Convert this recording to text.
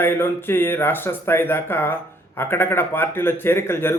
స్థాయిలోంచి రాష్ట్ర స్థాయి దాకా అక్కడక్కడ పార్టీలో చేరికలు.